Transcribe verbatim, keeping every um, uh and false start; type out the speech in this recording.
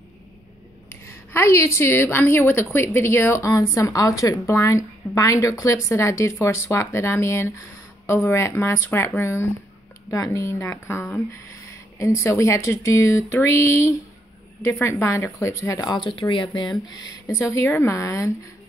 Hi YouTube, I'm here with a quick video on some altered blind binder clips that I did for a swap that I'm in over at my scrap room dot neen dot com. And so we had to do three different binder clips. We had to alter three of them. And so here are mine.